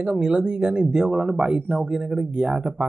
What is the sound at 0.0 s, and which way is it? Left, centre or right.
Speech, centre.